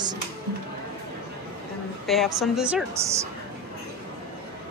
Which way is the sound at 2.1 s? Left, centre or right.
Centre.